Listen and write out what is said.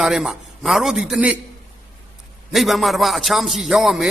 ထဲမှာ ငါတို့ဒီတနေ့ နိဗ္ဗာန်မှာတပါအခြားမရှိရောက်ရမယ်။